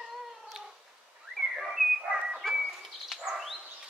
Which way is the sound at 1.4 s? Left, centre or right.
Centre.